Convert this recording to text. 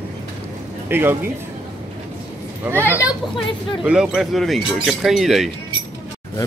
Ik ook niet. Maar we lopen gewoon even door de We lopen even door de winkel. Ik heb geen idee. We